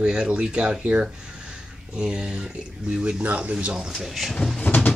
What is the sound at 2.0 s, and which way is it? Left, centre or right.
Speech, right.